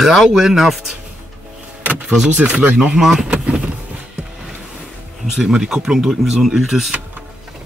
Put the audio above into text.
Grauenhaft. Ich versuche es jetzt vielleicht nochmal. Ich muss hier immer die Kupplung drücken wie so ein Iltis.